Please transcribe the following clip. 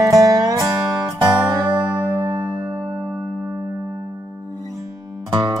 (no speech)